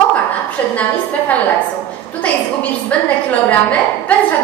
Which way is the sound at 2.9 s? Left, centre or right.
Left.